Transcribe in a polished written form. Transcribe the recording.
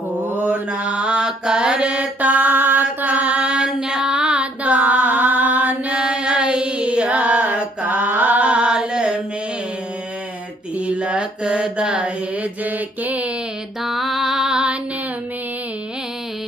हो ना करता कन्यादान अइया काल में, तिलक दहेज के दान में।